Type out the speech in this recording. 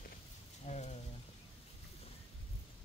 เออ